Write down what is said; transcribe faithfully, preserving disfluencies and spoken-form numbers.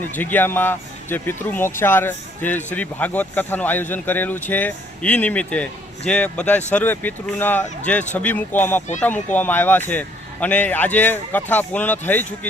જગ્યામાં જે પિતૃ મોક્ષાર જે શ્રી ભાગવત કથાનું આયોજન કરેલું છે, એ નિમિત્તે જે બધા સર્વે પિતૃના જે છબી મૂકવામાં, ફોટા મૂકવામાં આવ્યા છે અને આજે કથા પૂર્ણ થઈ ચૂકી.